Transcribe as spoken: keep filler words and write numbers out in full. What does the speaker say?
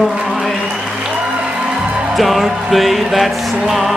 Don't be that slime.